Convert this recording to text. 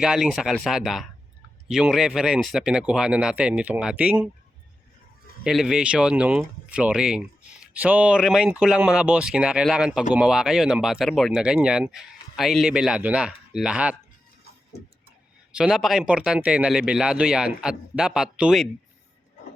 Galing sa kalsada yung reference na pinagkuhanan natin nitong ating elevation ng flooring. So, remind ko lang mga boss, kinakailangan pag gumawa kayo ng batterboard na ganyan, ay lebelado na lahat. So, napaka-importante na lebelado yan at dapat tuwid.